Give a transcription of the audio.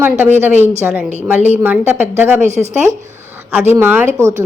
మంట మీద వేయించాలండి. మళ్ళీ మంట పెద్దగా వేసేస్తే అది మాడిపోతుంది.